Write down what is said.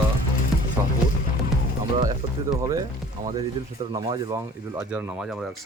শাহপুর আমরা একত্রিতভাবে আমাদের ঈদুল ফিতর নামাজ এবং ঈদুল আজহার নামাজ আমরা।